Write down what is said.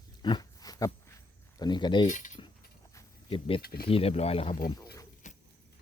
อ่ะครับ ตอนนี้ก็ได้ เก็บเบ็ดเป็นที่เรียบร้อยแล้วครับผม